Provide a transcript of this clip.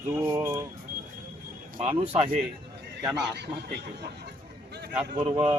जो माणूस आहे त्यांना आत्महत्या केली. त्याचबरोबर.